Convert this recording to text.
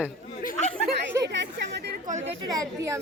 এটা হচ্ছে আমাদের কলগেটের অ্যাড।